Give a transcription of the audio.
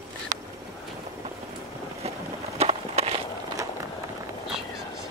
Jesus.